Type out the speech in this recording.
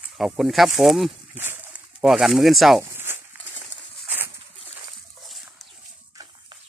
ขอบคุณครับผม พ้อกันมื้ออื่นเช้า